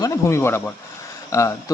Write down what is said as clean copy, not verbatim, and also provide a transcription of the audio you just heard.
মানে ভূমি বরাবর। তো।